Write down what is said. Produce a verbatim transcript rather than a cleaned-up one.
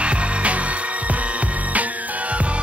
(no speech)